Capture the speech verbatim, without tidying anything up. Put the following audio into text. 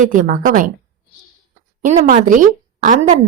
நைவேத்தியமாக வைங்க. இந்த மாதிரி அந்த.